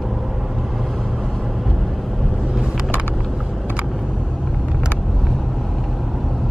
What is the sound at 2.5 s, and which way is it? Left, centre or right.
Vehicle, centre.